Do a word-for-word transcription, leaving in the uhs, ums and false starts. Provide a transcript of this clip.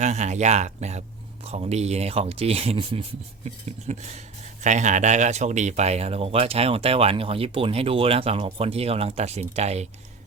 ข้างหายากนะครับ ของดีในของจีน ใครหาได้ก็โชคดีไปครับแล้วผมก็ใช้ของไต้หวันกับของญี่ปุ่นให้ดูนะสำหรับคนที่กำลังตัดสินใจ